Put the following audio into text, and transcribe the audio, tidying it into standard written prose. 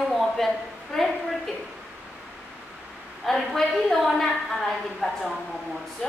Open rehn Brigitte. Eri pwehki Lona arail kin patohng mwomwohdiso,